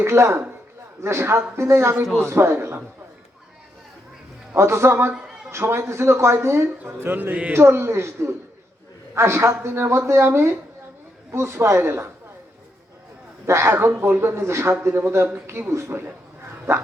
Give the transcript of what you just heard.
দেখলাম যে 7 দিনেই আমি বুঝ পাই গেলাম, অথচ আমার সময় দিছিল কয়দিন? 40 দিন। আর 7 দিনের মধ্যে আমি বুঝ পাই গেলাম। তা এখন বলবেন যে 7 দিনের মধ্যে আপনি কি বুঝ পেলেন? তা।